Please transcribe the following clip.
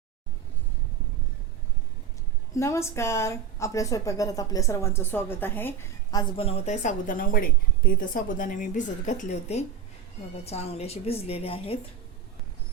नमस्कार, आपल्या स्वयंपाकघरात आपल्या सर्वांचं स्वागत आहे. आज बनवत आहे साबुदाणा वडे. ते इथं साबुदाणे मी भिजत घातले होते. बघा, चांगले असे भिजलेले आहेत.